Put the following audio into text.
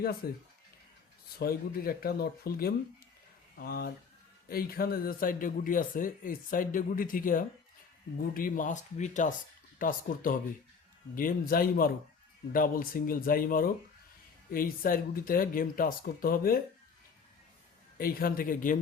ঠিক আছে, 6 গুটির একটা not full game. আর এইখানে যে চারটে গুটি আছে, এই চারটে গুটি থেকে গুটি must be touch করতে হবে। গেম যাই মারুক, ডাবল সিঙ্গেল যাই মারুক, এই চার গুটিতে গেম টাচ করতে হবে। এইখান থেকে গেম।